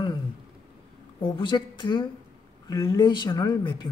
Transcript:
Object Relational Mapping.